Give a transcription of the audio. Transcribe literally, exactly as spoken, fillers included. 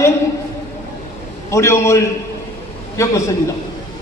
어려움을 겪었습니다.